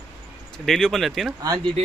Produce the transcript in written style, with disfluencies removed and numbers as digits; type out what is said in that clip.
Daily open रहती है ना? हाँ जी।